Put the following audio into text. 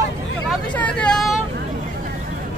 막으셔야 돼요.